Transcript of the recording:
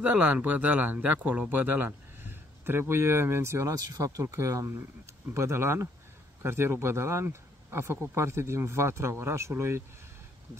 Bădălan, Bădălan, de acolo, Bădălan. Trebuie menționat și faptul că Bădălan, cartierul Bădălan, a făcut parte din vatra orașului.